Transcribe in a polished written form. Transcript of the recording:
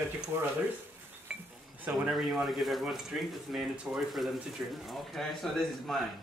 Got your four others. So whenever you want to give everyone to drink, it's mandatory for them to drink. Okay, so this is mine.